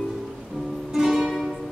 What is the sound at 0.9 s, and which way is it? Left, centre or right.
Music, centre.